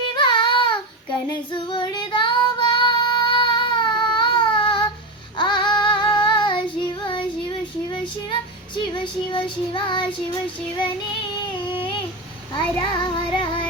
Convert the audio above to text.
ಶಿವ ಕನಸು ಒಡೆದವ. ಆ ಶಿವ ಶಿವ ಶಿವ ಶಿವ ಶಿವ ಶಿವ ಶಿವ ಶಿವ ಶಿವನೇ ಹರ ಹರ.